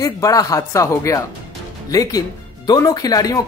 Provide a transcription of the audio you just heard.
एक बड़ा हादसा हो गया, लेकिन दोनों खिलाड़ियों।